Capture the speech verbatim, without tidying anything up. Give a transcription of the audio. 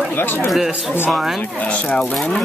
This one. Sheldon.